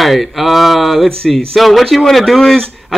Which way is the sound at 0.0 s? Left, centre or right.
Centre.